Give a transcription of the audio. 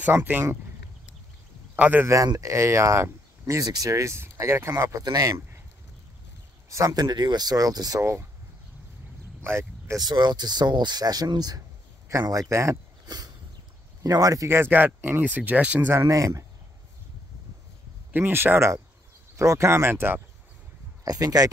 Something other than a music series. I got to come up with the name. Something to do with Soil to Soul. Like the Soil to Soul Sessions. Kind of like that. You know what? If you guys got any suggestions on a name, give me a shout out. Throw a comment up. I think I